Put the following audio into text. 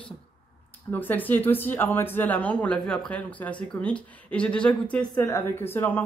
Donc celle-ci est aussi aromatisée à la mangue, on l'a vu après, donc c'est assez comique. Et j'ai déjà goûté celle avec saveur.